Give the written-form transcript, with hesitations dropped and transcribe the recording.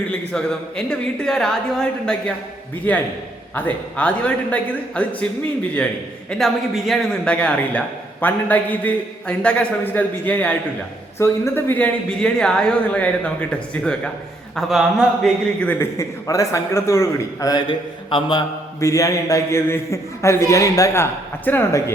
വീട്ടിലേക്ക് സ്വാഗതം. എന്റെ വീട്ടുകാർ ആദ്യമായിട്ടുണ്ടാക്കിയ ബിരിയാണി. അതെ, ആദ്യമായിട്ട് ഉണ്ടാക്കിയത് അത് ചെമ്മീൻ ബിരിയാണി. എന്റെ അമ്മയ്ക്ക് ബിരിയാണി ഒന്നും ഉണ്ടാക്കാൻ അറിയില്ല. പണ്ടുണ്ടാക്കിയിട്ട് ഉണ്ടാക്കാൻ ശ്രമിച്ചിട്ട് അത് ബിരിയാണി ആയിട്ടില്ല. സോ ഇന്നത്തെ ബിരിയാണി ബിരിയാണി ആയോ എന്നുള്ള കാര്യം നമുക്ക് ടെസ്റ്റ് ചെയ്ത് വെക്കാം. അപ്പോൾ അമ്മ ബേക്കിൽ നിൽക്കുന്നുണ്ട് വളരെ സങ്കടത്തോടു കൂടി. അതായത് അമ്മ ബിരിയാണി ഉണ്ടാക്കിയത്, അത് ബിരിയാണി അച്ഛനാണ് ഉണ്ടാക്കിയത്.